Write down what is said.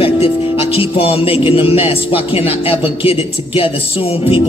I keep on making a mess. Why can't I ever get it together? Soon people.